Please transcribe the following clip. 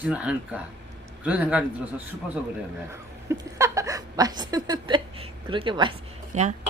않을까 그런 생각이 들어서 슬퍼서 그래. 왜? 맛있는데 그렇게 야.